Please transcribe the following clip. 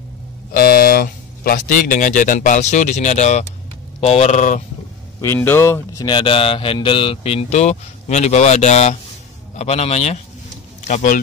plastik dengan jahitan palsu. Di sini ada power window, di sini ada handle pintu, kemudian di bawah ada apa namanya? Cup.